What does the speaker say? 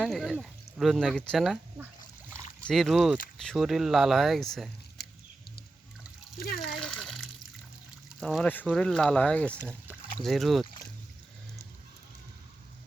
রোদ না কিচ্ছে না, যে রোদ, শরীর লাল হয়ে গেছে। তোমার শরীর লাল হয়ে গেছে যে রোদ।